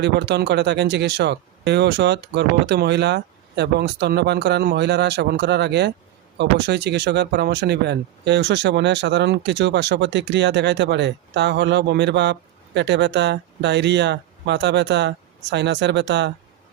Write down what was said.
পরিবর্তন করে থাকেন চিকিৎসক। এই ঔষধ গর্ভবতী মহিলা এবং স্তন্যপান করান মহিলারা সেবন করার আগে অবশ্যই চিকিৎসকের পরামর্শ নেবেন। এই ওষুধ সেবনের সাধারণ কিছু পার্শ্ব প্রতিক্রিয়া দেখাইতে পারে, তা হলো বমির ভাব, পেটে ব্যথা, ডায়রিয়া, মাথা ব্যথা, সাইনাসের ব্যথা।